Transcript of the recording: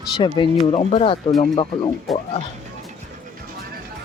€7. Ang barato lang baklong ko ah.